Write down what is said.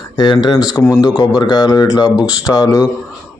Entrance కు ముందు కొబ్బరికాయలు, ఇట్లా బుక్ స్టాల్.